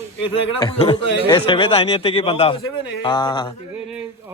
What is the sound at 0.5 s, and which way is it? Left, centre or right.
A man's voice, centre.